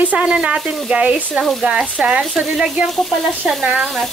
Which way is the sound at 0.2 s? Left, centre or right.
Right.